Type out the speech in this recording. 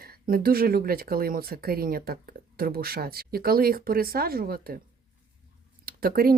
Не дуже люблять, коли їм оце коріння так трибушать. І коли їх пересаджувати, то коріння.